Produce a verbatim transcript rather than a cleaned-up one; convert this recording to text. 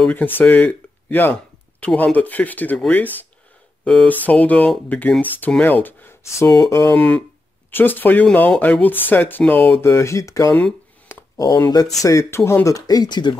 We can say, yeah, two hundred fifty degrees, uh, solder begins to melt. So um, just for you now, I will set now the heat gun on, let's say, two hundred eighty degrees.